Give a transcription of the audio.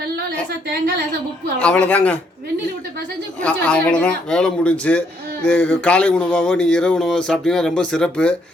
லேசா தேங்காய், லேசா உப்பு, அவ்வளோதாங்க. வெந்நீர் விட்டு பிசைஞ்சு அவ்வளோதான், வேலை முடிஞ்சு. இது காலை உணவாகவோ நீங்கள் இரவு உணவாகவோ சாப்பிட்டீங்கன்னா ரொம்ப சிறப்பு.